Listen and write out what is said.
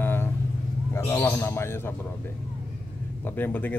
Nggak tahu lah namanya sahabat hobi. Tapi yang penting.